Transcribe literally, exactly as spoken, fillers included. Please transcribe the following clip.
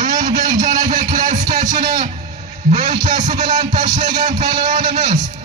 Ulug'bekjon aka kraskachini bo'ykasi bilan tashlagan polvonimiz.